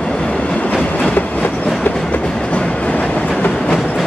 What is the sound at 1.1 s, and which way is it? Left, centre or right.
Train, left.